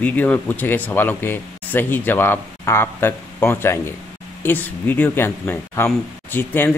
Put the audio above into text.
Video में पूछे गए सवालों के सही जवाब आप तक पहुंचाएंगे। इस वीडियो के अंत में हम जितेंद्र।